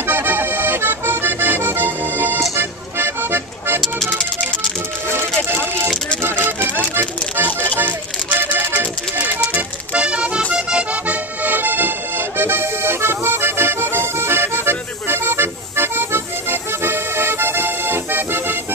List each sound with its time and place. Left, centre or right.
0.0 s accordion: right
2.5 s music: right
4.1 s music: centre
7.0 s music: right
9.6 s accordion: right